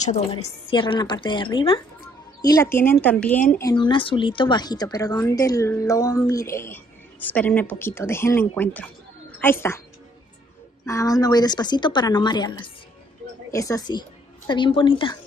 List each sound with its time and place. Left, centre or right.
0.0 s a woman's voice: left; by 9.8 s centre
10.9 s speech: centre